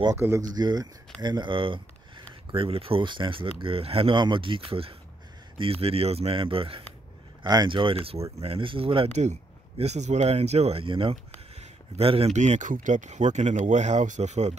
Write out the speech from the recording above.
Walker looks good, and the Gravely ProStance look good. I know I'm a geek for these videos, man, but I enjoy this work, man. This is what I do. This is what I enjoy, you know? Better than being cooped up working in a warehouse or for a